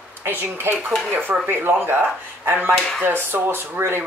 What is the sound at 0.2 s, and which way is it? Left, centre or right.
Speech, right.